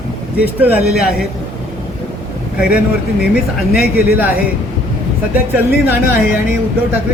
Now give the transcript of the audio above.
ज्येष्ठ झालेले आहेत. खैऱ्यांवरती नेहमीच अन्याय केलेला आहे. सध्या चलनी नाणं आहे आणि उद्धव ठाकरे.